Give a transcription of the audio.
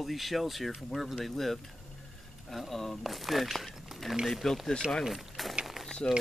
These shells here from wherever they lived and fished, and they built this island. So.